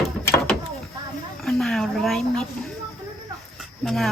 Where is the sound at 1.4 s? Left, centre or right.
Centre.